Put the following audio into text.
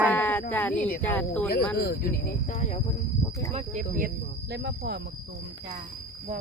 จ้านี่จ้าต้นมัน อยู่นี่นี่ จ้าเดี๋ยวเพิ่น มาเก็บเห็ดเลยมาพ้อหมากตูมจ้า